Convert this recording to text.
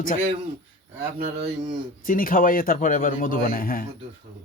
আপনার ওই চিনি খাওয়াইয়ে তারপরে আবার মধু বানায়। হ্যাঁ। মধু।